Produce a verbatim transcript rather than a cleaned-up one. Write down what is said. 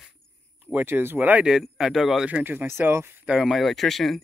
which is what I did. I dug all the trenches myself. That was my electrician.